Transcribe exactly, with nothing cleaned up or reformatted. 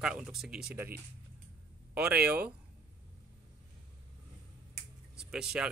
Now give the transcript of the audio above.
Untuk segi isi dari Oreo Special.